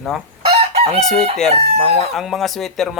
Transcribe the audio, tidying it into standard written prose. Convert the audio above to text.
No? Ang sweater, ang mga sweater.